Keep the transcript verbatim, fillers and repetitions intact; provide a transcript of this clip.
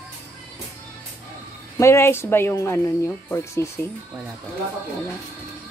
May rice ba yung ano nyo, pork sisig? Wala pa. Wala.